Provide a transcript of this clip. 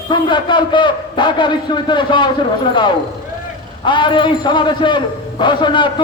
তোমরা কালকে ঢাকা বিশ্ববিদ্যালয় সমাবেশের ঘোষণা দাও। আর এই সমাবেশের ঘোষণা।